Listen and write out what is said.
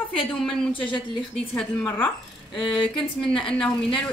صافي هادو هما المنتجات اللي خديت هاد المرة. كنتمنى انهم ينالوا.